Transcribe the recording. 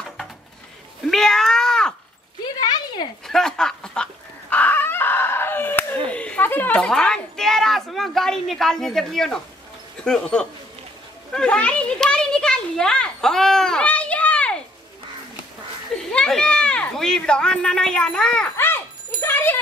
मिया की भेल ये? धन तेरस में गाड़ी निकाल ली, देख लियो ना। गाड़ी गाड़ी निकाल लिया? हाँ। ये दुई धान ना या ना। ए, ई गाड़ी।